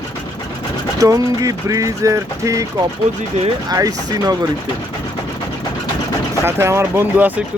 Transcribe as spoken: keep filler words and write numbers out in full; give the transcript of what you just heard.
টঙ্গী ব্রিজের ঠিক অপোজিটে আইসি নগরীতে। সাথে আমার বন্ধু আছে, একটু।